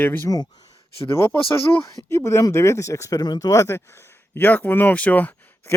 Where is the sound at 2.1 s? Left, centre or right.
Left.